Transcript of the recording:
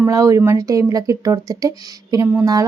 നമ്മൾ ആ 1 മണി ടൈമിലൊക്കെ ഇട്ട് കൊടുത്തിട്ട് പിന്നെ 3-4.